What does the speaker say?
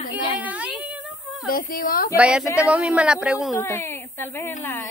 Decí vos. Vaya, hacete vos misma la pregunta. Tal vez en la.